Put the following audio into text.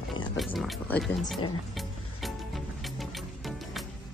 Yeah, that's Marvel Legends there.